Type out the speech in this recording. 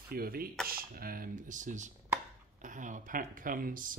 Few of each. This is how a pack comes.